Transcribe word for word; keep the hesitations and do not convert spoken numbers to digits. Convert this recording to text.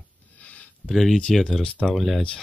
Приоритеты расставлять.